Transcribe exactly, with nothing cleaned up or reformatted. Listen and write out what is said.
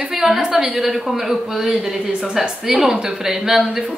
Vi får göra nästa video där du kommer upp och rider lite Islands häst. Det är långt upp för dig, men du får.